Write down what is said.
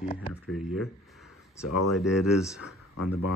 After a year. So all I did is on the bottom.